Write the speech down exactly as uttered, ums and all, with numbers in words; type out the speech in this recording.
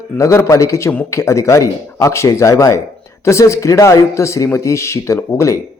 नगरपालिकेचे मुख्य अधिकारी अक्षय जायभाय तसेच क्रीडा आयुक्त श्रीमती शीतल उगले.